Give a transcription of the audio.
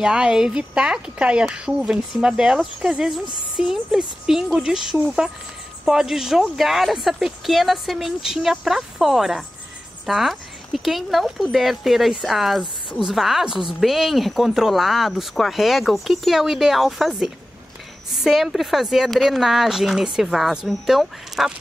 É evitar que caia chuva em cima delas, porque às vezes um simples pingo de chuva pode jogar essa pequena sementinha para fora, tá? E quem não puder ter os vasos bem controlados com a rega, o que que é o ideal fazer? Sempre fazer a drenagem nesse vaso. Então,